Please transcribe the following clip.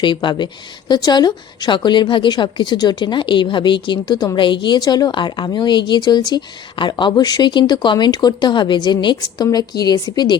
পাবে। তো চলো, সকলের ভাগে সব কিছু জোটে না, এইভাবেই কিন্তু তোমরা এগিয়ে চলো আর আমিও এগিয়ে চলছি। আর অবশ্যই কিন্তু কমেন্ট করতে হবে যে নেক্সট তোমরা কী রেসিপি।